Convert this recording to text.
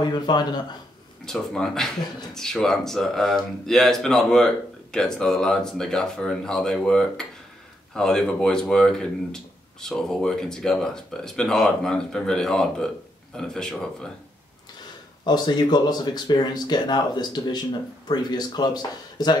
How have you been finding it? Tough, man. Short answer. Yeah, it's been hard work getting to know the lads and the gaffer and how they work, how the other boys work, and sort of all working together. But it's been hard, man. It's been really hard, but beneficial, hopefully. Obviously, you've got lots of experience getting out of this division at previous clubs. Is that